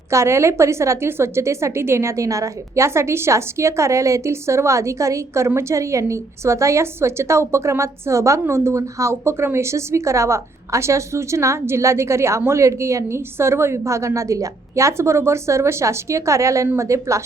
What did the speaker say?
कार्यालय परिसरातील स्वच्छतेसाठी देण्यात येणार आहे. यासाठी शासकीय कार्यालयातील सर्व अधिकारी, कर्मचारी यांनी स्वतः या स्वच्छता उपक्रमात सहभाग नोंदवून हा उपक्रम यशस्वी करावा, अशा सूचना जिल्हाधिकारी अमोल येडगे यांनी सर्व विभागांना दिल्या. याचबरोबर सर्व शासकीय कार्यालयांमध्ये.